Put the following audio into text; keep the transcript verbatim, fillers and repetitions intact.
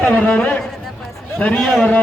வர்றாரு, சரியா வர்றாரு.